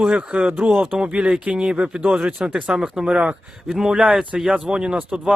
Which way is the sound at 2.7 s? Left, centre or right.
Centre.